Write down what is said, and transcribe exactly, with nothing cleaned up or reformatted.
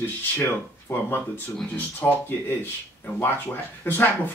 Just chill for a month or two and just talk your ish and watch what happens. It's happened.